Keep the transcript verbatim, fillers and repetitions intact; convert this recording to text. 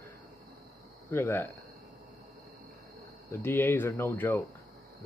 Look at that. The D As are no joke.